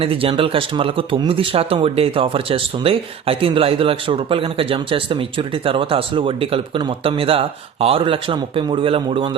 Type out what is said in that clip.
అనేది జనరల్ కస్టమర్లకు 9% వడ్డీ అయితే ఆఫర్ చేస్తుంది. అయితే ఇందులో 5 లక్షల రూపాయలు కనుక జమ చేస్తే మెచ్యూరిటీ తర్వాత అసలు వడ్డీ కలుపుకుని మొత్తం మీద 6,33,300.